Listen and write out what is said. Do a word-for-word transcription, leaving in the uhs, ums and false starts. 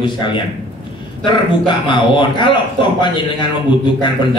Sekalian. Terbuka mawon. Kalau toh panjenengan membutuhkan.